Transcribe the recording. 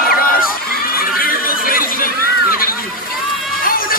My gosh. Miracles, ladies and gentlemen. What are you gonna do? Oh, no!